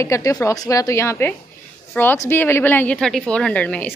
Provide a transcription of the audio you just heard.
करते हो फ्रॉक्स वगैरह तो यहाँ पे फ्रॉक्स भी अवेलेबल हैं। ये 3400 में।